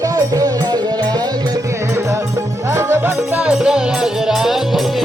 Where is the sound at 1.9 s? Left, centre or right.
Right.